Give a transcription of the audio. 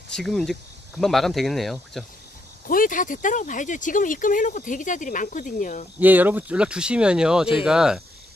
지금 이제 금방 마감 되겠네요. 그죠? 거의 다 됐다라고 봐야죠. 지금 입금해놓고 대기자들이 많거든요. 예, 여러분 연락 주시면요. 네. 저희가.